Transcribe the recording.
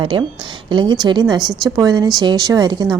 കാര്യം. ഇല്ലെങ്കിൽ ചെടി നശിച്ചു പോയതിന് ശേഷമായിരിക്കും.